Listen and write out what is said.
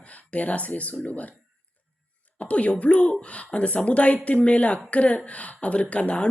பேராசிரியர் சொல்லுவார். அப்போ எவ்வளோ அந்த சமுதாயத்தின் மேலே அக்கறை அவருக்கு. அந்த.